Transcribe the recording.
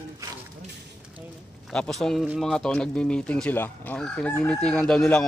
Tapos tong mga to, nagmi-meeting sila. Ang pinagmi-meetingan daw nila kung